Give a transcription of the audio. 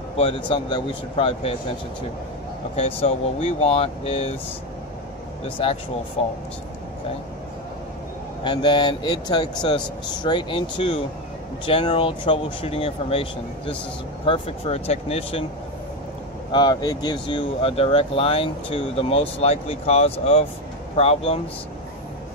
But it's something that we should probably pay attention to. Okay, so what we want is this actual fault, okay? And then it takes us straight into general troubleshooting information. This is perfect for a technician. It gives you a direct line to the most likely cause of problems.